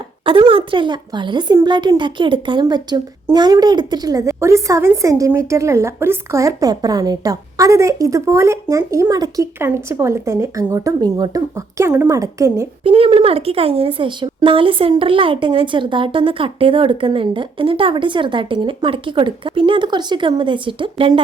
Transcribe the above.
അതുമാത്രമല്ല വളരെ സിമ്പിളായിട്ട് ഉണ്ടാക്കിയെടുക്കാനും പറ്റും. ഞാനിവിടെ എടുത്തിട്ടുള്ളത് ഒരു 7 സെന്റിമീറ്ററിലുള്ള ഒരു സ്ക്വയർ പേപ്പറാണ് കേട്ടോ. അതത് ഇതുപോലെ ഞാൻ ഈ മടക്കി കാണിച്ച പോലെ തന്നെ അങ്ങോട്ടും ഇങ്ങോട്ടും ഒക്കെ അങ്ങോട്ട് മടക്കി തന്നെ. പിന്നെ നമ്മൾ മടക്കി കഴിഞ്ഞതിന് ശേഷം 4 സെന്ററിലായിട്ട് ഇങ്ങനെ ചെറുതായിട്ടൊന്ന് കട്ട് ചെയ്ത് കൊടുക്കുന്നുണ്ട്. എന്നിട്ട് അവിടെ ചെറുതായിട്ട് ഇങ്ങനെ മടക്കി കൊടുക്കുക. പിന്നെ അത് കുറച്ച് ഗമ്മ് തേച്ചിട്ട്.